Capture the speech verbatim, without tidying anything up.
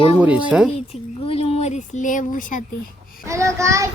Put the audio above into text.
গোলমরিচ, হ্যাঁ? মরিচ, গোলমরিচ লেবু সাথে। Hello guys.